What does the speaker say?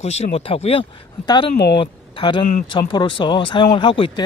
구실 못하고요. 다른 점포로서 사용을 하고 있대요.